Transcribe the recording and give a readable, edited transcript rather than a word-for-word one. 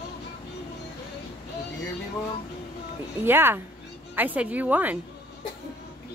Did you hear me, Mom? Yeah. I said you won.